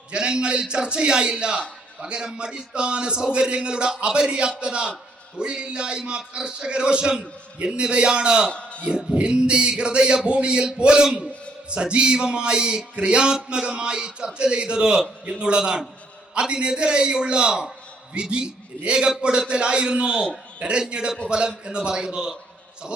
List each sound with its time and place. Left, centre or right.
0.1 s a man's voice: right
8.4 s a sound: left
9.1 s a man's voice: right